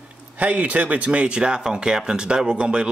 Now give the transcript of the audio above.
Hey YouTube, it's me, it's your iPhone Captain. Today we're going to be